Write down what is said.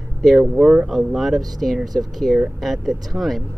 There were a lot of standards of care at the time.